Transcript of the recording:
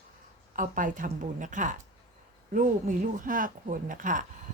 เอาไปทำบุญนะคะ ลูกมีลูก5 คนนะคะ